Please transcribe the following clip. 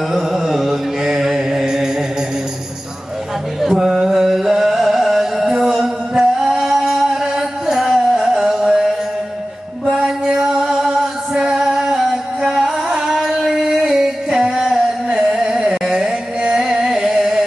Pelancun tertawa banyak sekali kenenge.